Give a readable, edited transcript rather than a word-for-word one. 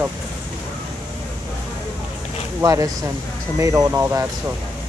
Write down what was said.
Of lettuce and tomato and all that. So.